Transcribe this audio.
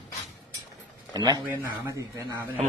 เห็นไหม เวียนหนามาสิเวียนหนาไปไหน